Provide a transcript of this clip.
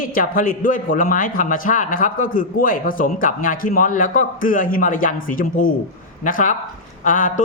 จะผลิตด้วยผลไม้ธรรมชาตินะครับ ก็คือกล้วยผสมกับงาขี้ม้อน แล้วก็เกลือฮิมาลายันสีชมพูนะครับ ตัว